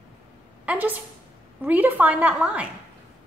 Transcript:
And just redefine that line.